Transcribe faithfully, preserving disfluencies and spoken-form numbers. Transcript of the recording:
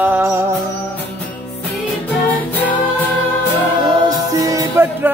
Si Petra.